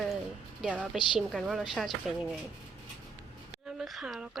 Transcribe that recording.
เดี๋ยวเราไปชิมกันว่ารสชาติจะเป็นยังไง แล้วนะคะเราก็